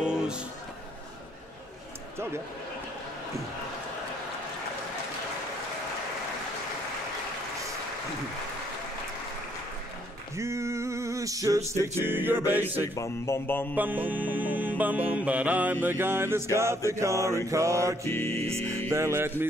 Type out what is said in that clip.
Told you. You should stick to your basic bum bum bum bum bum. But I'm the guy that's got the car and car keys. They let me.